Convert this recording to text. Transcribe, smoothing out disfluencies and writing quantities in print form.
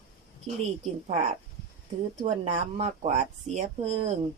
คีรีจึงผาดถือทวนน้ำมากวาดเสียเพลิง